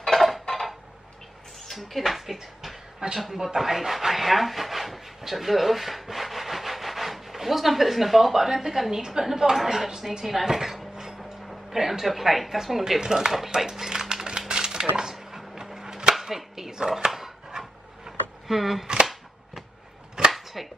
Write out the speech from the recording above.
Okay, let's get my chopping board that I have, which I love. I was going to put this in a bowl, but I don't think I need to put it in a bowl. I think I just need to, you know, put it onto a plate. That's what I'm going to do, put it onto a plate. So let's take these off. Let's take